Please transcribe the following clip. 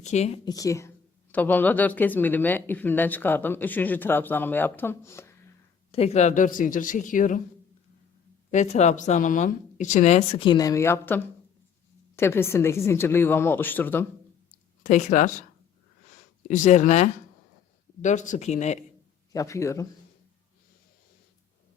2 2. Toplamda 4 kez milimi ipimden çıkardım. 3. trabzanımı yaptım. Tekrar 4 zincir çekiyorum. Ve trabzanımın içine sık iğnemi yaptım. Tepesindeki zincirli yuvamı oluşturdum. Tekrar üzerine 4 sık iğne yapıyorum.